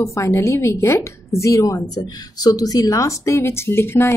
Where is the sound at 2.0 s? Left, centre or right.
Left.